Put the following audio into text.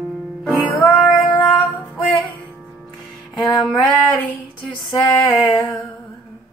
You are in love with, and I'm ready to sail.